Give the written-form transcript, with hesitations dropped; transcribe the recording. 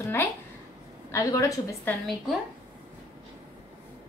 ఉన్నాయి, అవి కూడా చూపిస్తాను మీకు.